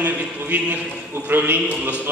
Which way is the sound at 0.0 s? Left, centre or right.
Right.